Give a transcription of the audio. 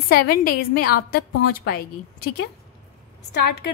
7 days में आप तक पहुंच पाएगी। ठीक है, स्टार्ट कर।